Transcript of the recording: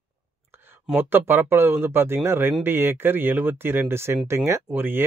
மொத்த பரப்பளவு வந்து பார்த்திங்கன்னா 2 ஏக்கர் 72 சென்ட்டுங்க. ஒரு